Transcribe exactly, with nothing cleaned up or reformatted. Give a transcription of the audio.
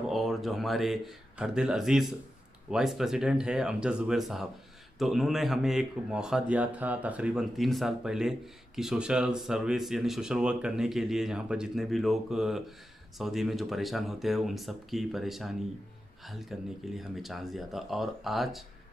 और जो हमारे हरदिल अजीज़ वाइस प्रेसिडेंट है अमजद ज़ुबैर साहब, तो उन्होंने हमें एक मौका दिया था तकरीबन तीन साल पहले कि सोशल सर्विस यानी सोशल वर्क करने के लिए यहाँ पर जितने भी लोग सऊदी में जो परेशान होते हैं उन सब की परेशानी हल करने के लिए हमें चांस दिया था। और आज।